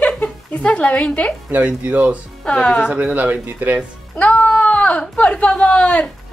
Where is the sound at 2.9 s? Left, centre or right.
Right.